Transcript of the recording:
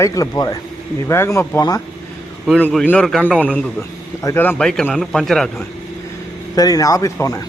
பைக்கில் போகிறேன், நீ வேகமாக போனால் உனக்கு இன்னொரு கண்டம் ஒன்று இருந்தது. அதுக்காக தான் பைக்கை நான் பஞ்சர் ஆக்குனேன். சரி, நான் ஆஃபீஸ் போனேன்.